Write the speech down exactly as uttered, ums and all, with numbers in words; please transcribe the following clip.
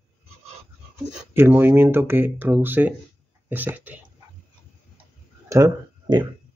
Y el movimiento que produce es este. ¿Está? Bien.